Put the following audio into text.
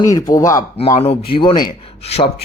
শনির প্রভাব মানব জীবনে সবচেয়ে।